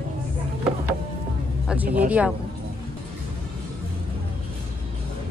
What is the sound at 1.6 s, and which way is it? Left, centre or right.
Speech, centre.